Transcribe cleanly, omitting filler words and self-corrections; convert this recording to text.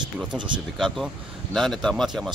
Συσπειρωθούν στο συνδικάτο, να είναι τα μάτια μας.